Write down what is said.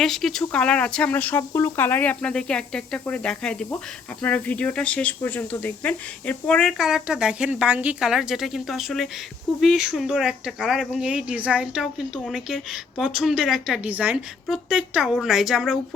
বেশ কিছু কালার আছে, আমরা সবগুলো কালারই আপনাদেরকে একটা একটা করে দেখায় দিব, আপনারা ভিডিওটা শেষ পর্যন্ত দেখবেন। এর পরের কালারটা দেখেন, বাঙ্গি কালার, যেটা কিন্তু আসলে খুবই সুন্দর একটা কালার এবং এই ডিজাইনটাও কিন্তু অনেকের পছন্দের একটা ডিজাইন। প্রত্যেকটা ওড়নায় যে আমরা